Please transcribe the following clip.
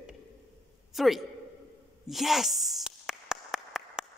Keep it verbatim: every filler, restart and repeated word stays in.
Three. Yes!